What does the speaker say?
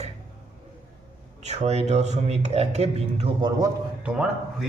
6.1-এ বিন্ধ্য পর্বত তোমার হয়ে।